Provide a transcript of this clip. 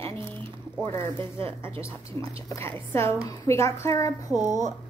Any order because I just have too much. Okay, so we got Clara a pool.